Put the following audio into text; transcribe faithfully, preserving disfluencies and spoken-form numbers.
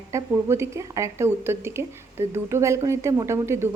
একটা পূর্ব দিকে আর একটা উত্তর দিকে। তো দুটো ব্যালকনিতে মোটামুটি দু।